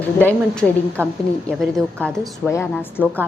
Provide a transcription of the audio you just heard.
Diamond trading company ఎవరిదో కాదు, స్వయానా శ్లోకా.